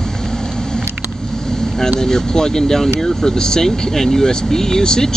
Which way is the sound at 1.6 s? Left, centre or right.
Centre.